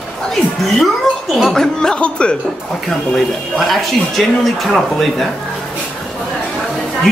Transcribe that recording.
That is beautiful. Oh, it melted. I can't believe that. I actually genuinely cannot believe that. You